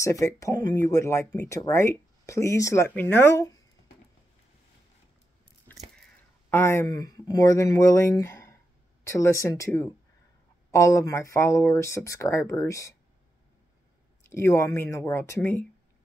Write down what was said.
Specific poem you would like me to write, please let me know. I'm more than willing to listen to all of my followers, subscribers. You all mean the world to me.